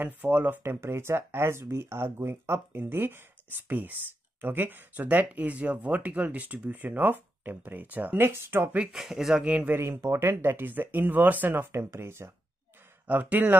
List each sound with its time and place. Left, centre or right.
0.0 s speech: right
0.7 s speech: right
8.9 s speech: centre
9.4 s speech: right
9.7 s speech: right
10.4 s speech: right
11.7 s speech: right
13.0 s speech: right